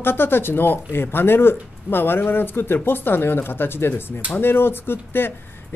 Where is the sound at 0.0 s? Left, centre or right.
Left.